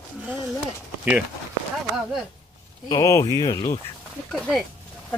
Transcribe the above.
Oh, look. Here. Oh, wow, look. Here. Oh, here, look. Look at this.